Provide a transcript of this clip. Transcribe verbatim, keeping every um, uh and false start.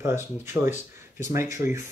Personal choice. Just make sure you